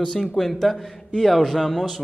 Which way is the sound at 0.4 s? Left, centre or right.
Centre.